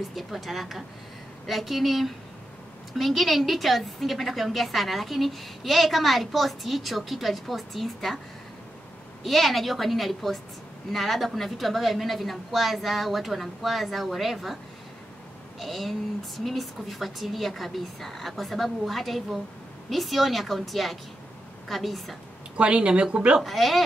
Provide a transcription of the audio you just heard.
Sijapewa talaka, lakini mengine in details singependa kuyaongea sana, lakini yeye kama aliposti hicho kitu, aliposti Insta, yeye anajua kwa nini aliposti, na labda kuna vitu ambavyo ameona vinamkwaza, watu wanamkwaza, whatever, and mimi sikuvifuatilia kabisa, kwa sababu hata hivyo mi sioni akaunti yake kabisa. Kwa nini amekublock? Eh.